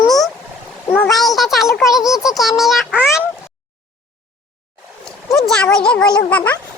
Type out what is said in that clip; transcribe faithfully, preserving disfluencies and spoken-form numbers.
মোবাইলটা চালু করে দিয়েছে, ক্যামেরা অন। তুই যা বলবে বলুক বাবা।